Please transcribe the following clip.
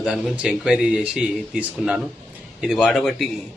దాని గురించి ఎంక్వైరీ చేసి తీసుకున్నాను. ఇది వాడబట్టి.